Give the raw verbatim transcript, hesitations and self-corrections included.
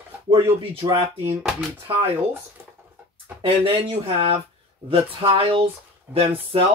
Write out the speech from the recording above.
where you'll be drafting the tiles. And then you have the tiles themselves.